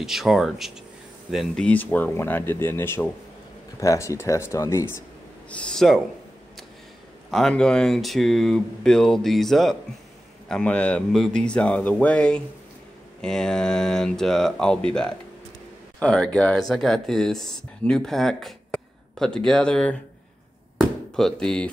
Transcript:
Charged than these were when I did the initial capacity test on these. So I'm going to build these up. I'm going to move these out of the way, and I'll be back. All right, guys, I got this NuPak put together, put the